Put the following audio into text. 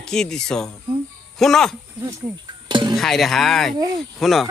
কি দিছ? শুন, হাই রে হাই, শুন।